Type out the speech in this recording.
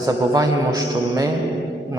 Забуваємо, що ми